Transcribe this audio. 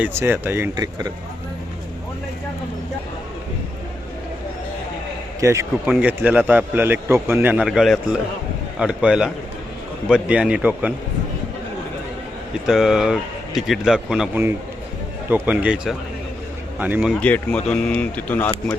जायचं आहे आता एंट्री करत. कॅश कुपन घेतलेला, आता आपल्याला एक टोकन देणार गळ्यातलं अडकवायला, बद्दी आणि टोकन. इथं तिकीट दाखवून आपण टोकन घ्यायचं आणि मग गेटमधून तिथून आतमध्ये.